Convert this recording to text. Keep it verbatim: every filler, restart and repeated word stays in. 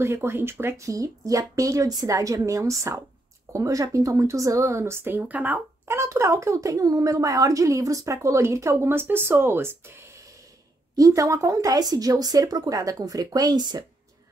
Recorrente por aqui e a periodicidade é mensal. Como eu já pinto há muitos anos, tenho o canal, é natural que eu tenha um número maior de livros para colorir que algumas pessoas. Então, acontece de eu ser procurada com frequência.